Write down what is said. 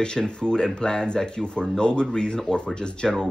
Food and plans at you for no good reason or for just general